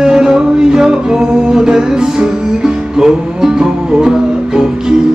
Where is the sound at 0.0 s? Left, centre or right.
Centre.